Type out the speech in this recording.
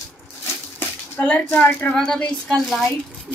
Colour chart रहेगा भाई इसका लाइट।